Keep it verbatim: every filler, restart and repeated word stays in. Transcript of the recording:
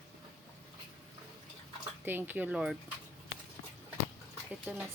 Thank you, Lord. Ito na.